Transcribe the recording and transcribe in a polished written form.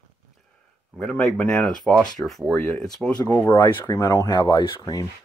I'm going to make Bananas Foster for you. It's supposed to go over ice cream. I don't have ice cream.